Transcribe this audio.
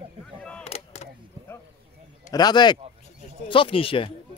Radek! Cofnij się!